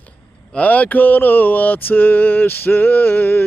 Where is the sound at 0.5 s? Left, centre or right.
Left.